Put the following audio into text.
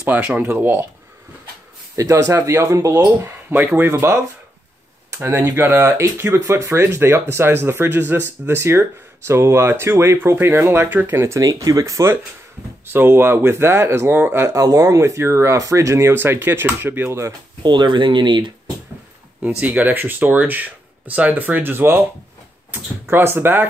Splash onto the wall. It does have the oven below, microwave above, and then you've got a 8 cubic foot fridge. They upped the size of the fridges this year. So two-way propane and electric, and it's an 8 cubic foot. So with that, along with your fridge in the outside kitchen, you should be able to hold everything you need. You can see you got extra storage beside the fridge as well. Across the back,